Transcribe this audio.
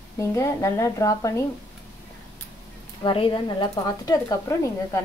நீங்கள் நல்லா ட்ரா பண்ணி வரையுதான் நல்லா பார்த்துட்டு அதுக்கப்புறம் நீங்கள்.